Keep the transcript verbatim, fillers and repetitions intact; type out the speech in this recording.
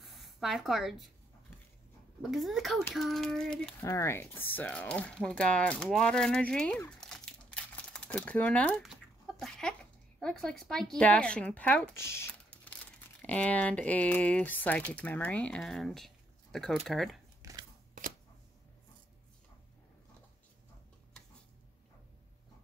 Five cards. Because of the code card. All right, so we got Water Energy, Kakuna. What the heck? It looks like spiky Dashing hair. Pouch, and a Psychic Memory, and the code card.